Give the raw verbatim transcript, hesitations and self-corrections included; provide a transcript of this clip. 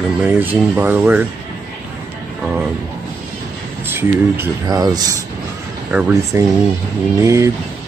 Amazing, by the way. Um, it's huge. It has everything you need.